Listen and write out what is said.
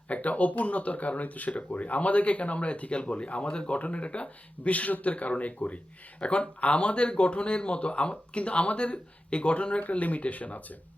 একটা অপূর্ণতার কারণেই তো সেটা করি। আমাদেরকে কেন আমরা এথিক্যাল বলি? আমাদের গঠনের একটা বিশেষত্বের কারণেই করি। এখন আমাদের গঠনের মতো, কিন্তু আমাদের এই গঠনের একটা লিমিটেশন আছে।